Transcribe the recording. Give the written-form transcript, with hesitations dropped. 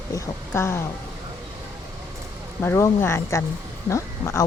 ปี 69 มาร่วมงานกันเนาะมาเอา